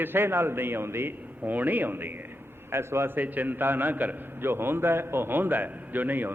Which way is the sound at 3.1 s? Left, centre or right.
Right.